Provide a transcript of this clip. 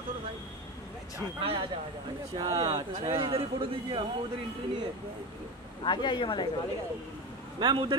अच्छा। इधर ही फोटो दीजिए, हमको उधर एंट्री नहीं है। आगे आइए मलाइका। मैम उधर।